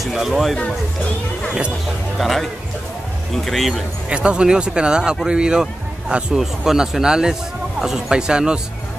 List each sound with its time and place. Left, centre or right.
0.0 s speech: centre
2.1 s speech: centre
3.4 s speech: centre
4.1 s speech: centre